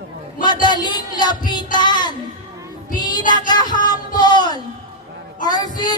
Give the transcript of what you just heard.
Madaling lapitan, pinaka-humble, our.